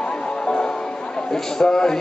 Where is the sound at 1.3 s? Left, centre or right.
Centre.